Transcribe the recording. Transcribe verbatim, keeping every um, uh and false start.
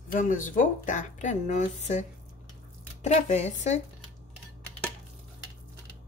Vamos voltar pra nossa travessa.